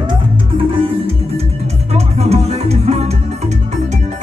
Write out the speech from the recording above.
Toca, Valdeizão.